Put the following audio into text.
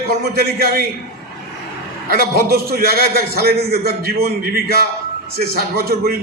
কর্মচারীকে আমি একটা ভদ্রস্থ জায়গায় তার স্যালারি দিতে, তার জীবন জীবিকা, সে 60 বছর পর্যন্ত।